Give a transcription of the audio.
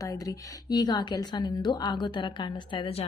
ಇದ್ರಿ. ಈಗ ಆ ಕೆಲಸ ನಿಮ್ಮದು ಆಗೋ ಥರ ಕಾಣಿಸ್ತಾ ಇದೆ.